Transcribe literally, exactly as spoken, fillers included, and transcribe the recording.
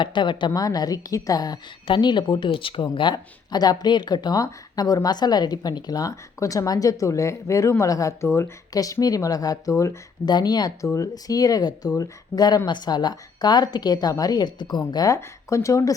வட்ட வட்டமாக நறுக்கி த தண்ணியில் போட்டு வச்சுக்கோங்க. அது அப்படியே இருக்கட்டும். நம்ம ஒரு மசாலா ரெடி பண்ணிக்கலாம். கொஞ்சம் மஞ்சத்தூள், வெறும் மிளகாத்தூள், காஷ்மீரி மிளகாத்தூள், தனியாத்தூள், சீரகத்தூள், கரம் மசாலா காரத்துக்கு ஏற்ற மாதிரி எடுத்துக்கோங்க. கொஞ்சோண்டு.